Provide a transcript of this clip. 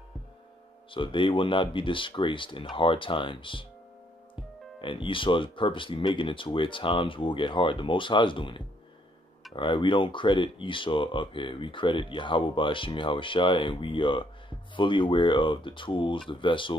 So they will not be disgraced in hard times. And Esau is purposely making it to where times will get hard. The Most High is doing it. All right, we don't credit Esau up here. We credit Yahweh Ba'ashem Yahawashi, and we are fully aware of the tools, the vessels.